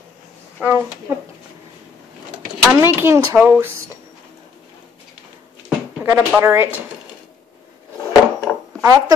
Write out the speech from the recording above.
Oh, I'm making toast. I gotta butter it. I have to.